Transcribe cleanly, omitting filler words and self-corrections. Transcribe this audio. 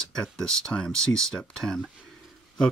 at this time. See step 10.